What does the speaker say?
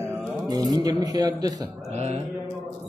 Yayının girmiş ya adresi. He.